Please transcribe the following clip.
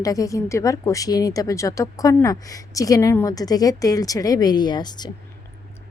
এটাকে কিন্তু এবার কষিয়ে নিতে হবে যতক্ষণ না চিকেনের মধ্যে থেকে তেল ছেড়ে বেরিয়ে আসছে।